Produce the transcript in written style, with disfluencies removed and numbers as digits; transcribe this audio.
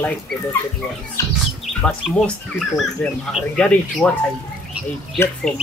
Like the dotted ones. But most people of them, regarding to what I get from.